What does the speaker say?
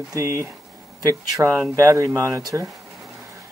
The Victron battery monitor.